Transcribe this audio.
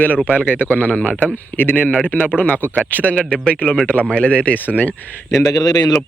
రూపాయలకైతే కొన్నాను అనమాట. ఇది నేను నడిపినప్పుడు నాకు ఖచ్చితంగా 70 కిలోమీటర్ల మైలేజ్ అయితే ఇస్తుంది. నేను దగ్గర దగ్గర ఇందులో